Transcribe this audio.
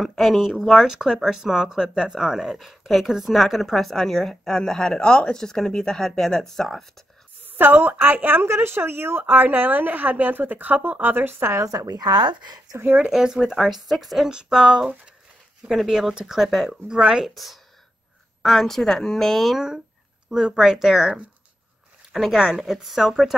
Any large clip or small clip that's on it, okay, because it's not going to press on the head at all. It's just going to be the headband that's soft. So I am going to show you our Nylon headbands with a couple other styles that we have. So here it is with our 6-inch bow. You're going to be able to clip it right onto that main loop right there. And again, it's so protective.